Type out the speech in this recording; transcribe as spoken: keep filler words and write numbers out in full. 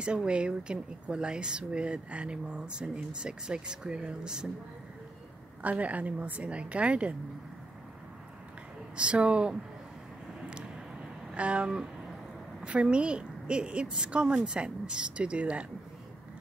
A way we can equalize with animals and insects like squirrels and other animals in our garden. So, um, for me, it, it's common sense to do that.